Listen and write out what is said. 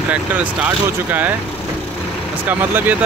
Tractor start हो चुका है। इसका मतलब ये था।